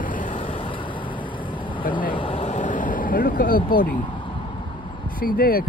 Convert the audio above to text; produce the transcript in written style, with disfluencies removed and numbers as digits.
Her neck. Now look at her body. See there.